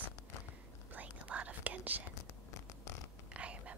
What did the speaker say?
Playing a lot of Genshin. I remember.